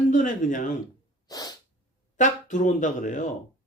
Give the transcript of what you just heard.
한눈에 그냥 딱 들어온다 그래요.